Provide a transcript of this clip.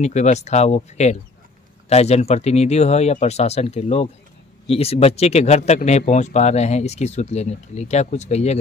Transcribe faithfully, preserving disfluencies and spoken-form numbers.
व्यवस्था वो फेल, चाहे जनप्रतिनिधि हो या प्रशासन के लोग हैं, कि इस बच्चे के घर तक नहीं पहुंच पा रहे हैं इसकी सुध लेने के लिए। क्या कुछ कहिएगा?